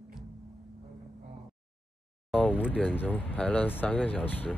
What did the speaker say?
到5点钟排了3个小时。